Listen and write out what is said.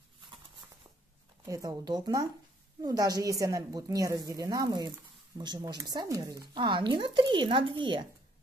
Это удобно. Ну, даже если она будет не разделена, мы же можем сами ее разделить. А, не на 3, на 2.